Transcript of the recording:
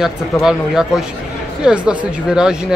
Akceptowalną jakość jest dosyć wyraźne.